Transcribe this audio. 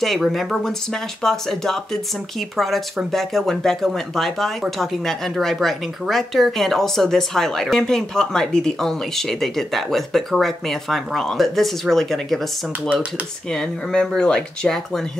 Remember when Smashbox adopted some key products from Becca when Becca went bye-bye? We're talking that under eye brightening corrector and also this highlighter. Champagne Pop might be the only shade they did that with, but correct me if I'm wrong. But this is really gonna give us some glow to the skin. Remember, like Jaclyn